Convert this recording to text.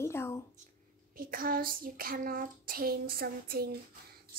Đâu. Because you cannot tame something.